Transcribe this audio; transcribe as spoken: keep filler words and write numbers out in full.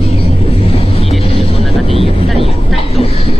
いいですね。こんな感じでゆったりゆったりと。